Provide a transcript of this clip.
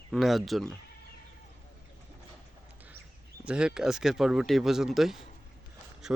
নেওয়ার জন্য। যাই হোক, আজকের পর্বটি এই পর্যন্তই।